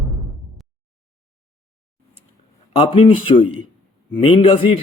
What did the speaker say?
আপনি নিশ্চয়ই মীন রাশির।